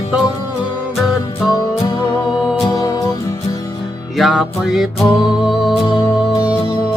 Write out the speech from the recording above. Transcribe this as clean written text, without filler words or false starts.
ต้องเดินต่อ อย่าไปท้อ